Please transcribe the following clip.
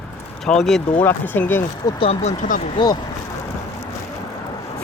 저기 노랗게 생긴 꽃도 한번 쳐다보고.